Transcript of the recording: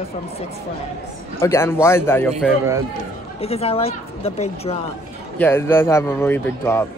From Six Flags. Okay, and why is that your favorite? Because I like the big drop. Yeah, it does have a very big drop.